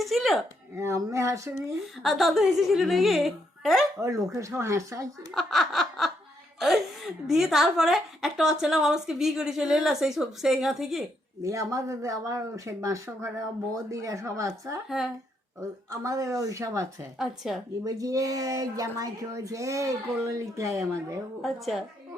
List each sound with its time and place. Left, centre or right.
0.0 s a sound: centre
0.8 s speech: right
2.0 s a woman's voice: centre
4.0 s speech: right
5.3 s laughter: centre
6.6 s a woman's voice: centre
11.4 s speech: right
14.8 s a woman's voice: centre
15.6 s speech: right
17.2 s a woman's voice: centre
17.8 s speech: right
21.4 s a woman's voice: centre